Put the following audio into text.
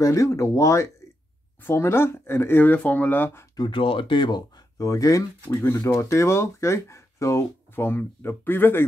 Value, the Y formula and the area formula to draw a table. So again, we're going to draw a table, okay? So from the previous